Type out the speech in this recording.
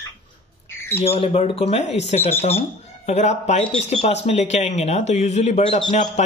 ये वाले बर्ड को मैं इससे करता हूँ। अगर आप पाइप इसके पास में लेके आएंगे ना तो यूजुअली बर्ड अपने आप पाइप।